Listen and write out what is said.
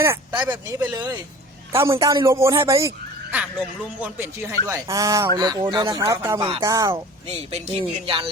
เนี่ย ได้แบบนี้ไปเลย 99,000นี่รวมโอนให้ไปอีก อ่ะรวมโอนเปลี่ยนชื่อให้ด้วย อ้าวรวมโอนด้วยนะครับ99,000 นี่เป็นคลิปยืนยัน